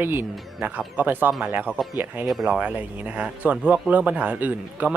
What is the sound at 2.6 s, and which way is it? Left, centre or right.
Speech, centre.